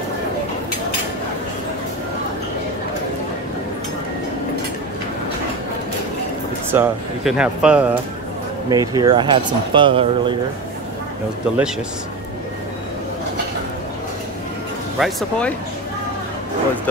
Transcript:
You can have pho made here. I had some pho earlier. It was delicious. Right, Sapoy? It was